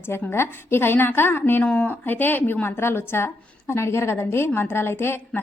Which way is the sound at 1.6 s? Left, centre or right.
Left.